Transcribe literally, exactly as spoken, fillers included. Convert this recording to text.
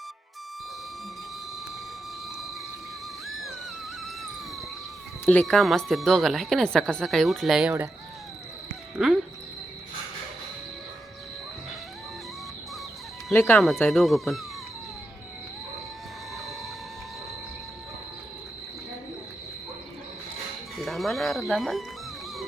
लय काम असते दोघाला, आहे की नाही? सकाळ सकाळी उठल्या एवढ्या. हम्म? लय कामाचं आहे दोघं पण. दमान अरे दमान.